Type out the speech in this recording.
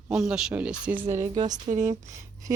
Onu da şöyle sizlere göstereyim.